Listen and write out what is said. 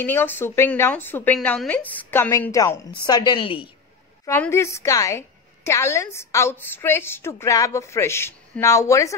Meaning of swooping down? Swooping down means coming down suddenly. From the sky, talons outstretched to grab a fish. Now, what is the